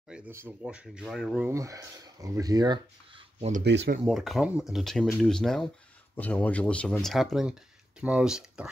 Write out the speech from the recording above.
All right, this is the washer and dryer room over here. One in the basement, more to come. Entertainment news now. Looks like a larger list of events happening. Tomorrow's the